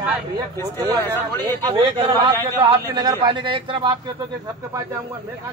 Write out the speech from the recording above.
भैया, किसके पास जाना? अब एक तरफ आप कहते हो आपकी नगर पालिका, एक तरफ आप कहते हो कि सबके पास जाऊंगा मैं।